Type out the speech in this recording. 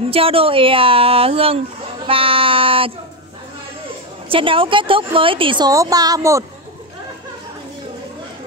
Cho đội Hương và trận đấu kết thúc với tỷ số 3-1.